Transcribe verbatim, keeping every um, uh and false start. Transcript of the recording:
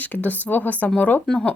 До свого саморобного.